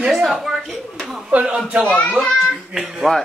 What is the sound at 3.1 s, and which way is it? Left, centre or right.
Speech, centre.